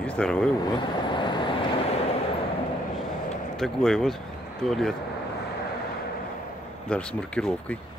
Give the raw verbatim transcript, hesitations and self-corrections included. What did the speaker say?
И второй вот. Такой вот туалет. Даже с маркировкой.